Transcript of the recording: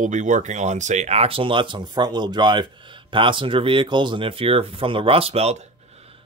We'll be working on, say, axle nuts on front-wheel drive passenger vehicles. And if you're from the Rust Belt,